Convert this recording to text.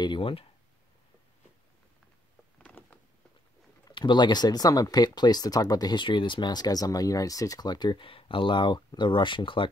81. But like I said, it's not my place to talk about the history of this mask, as I'm a United States collector. I allow the Russian collector.